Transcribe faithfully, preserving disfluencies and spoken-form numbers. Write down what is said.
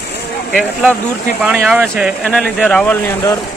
કે એટલા દૂરથી પાણી આવે છે, એને લીધે રાવલની અંદર.